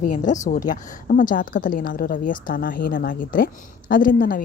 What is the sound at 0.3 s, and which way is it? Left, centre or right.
A woman's voice, left.